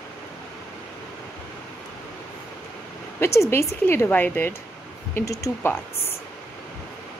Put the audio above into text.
which is basically divided into two parts.